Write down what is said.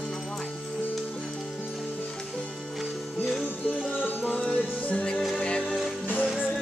You fill up my So they go back.